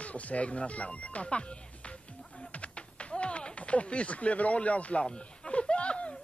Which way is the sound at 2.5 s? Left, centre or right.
Left.